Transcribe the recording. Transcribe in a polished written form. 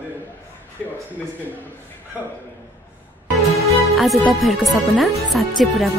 आज तपाईहरुको सपना साँच्चै पूरा।